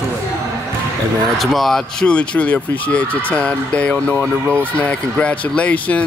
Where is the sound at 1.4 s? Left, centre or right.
Centre.